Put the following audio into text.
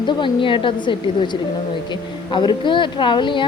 ഭംഗിയായിട്ട് അത് സെറ്റ് ചെയ്ത് വെച്ചിരിക്കണമെന്ന് നോക്കി. അവർക്ക് ട്രാവൽ ചെയ്യാൻ.